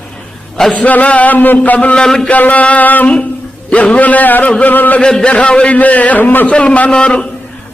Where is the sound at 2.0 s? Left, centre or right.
Centre.